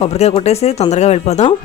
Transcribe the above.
కొబ్బరికాయ కొట్టేసి తొందరగా వెళ్ళిపోదాం.